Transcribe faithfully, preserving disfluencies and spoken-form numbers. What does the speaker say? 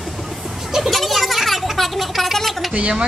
Yo le quiero solo para, para, que me, para hacerle de comer. Se llama.